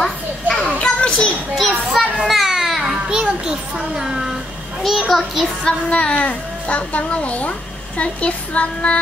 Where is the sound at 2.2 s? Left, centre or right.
Centre.